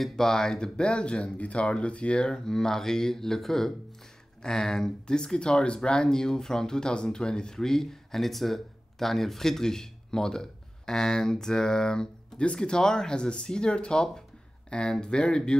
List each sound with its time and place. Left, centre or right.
0.0 s speech: centre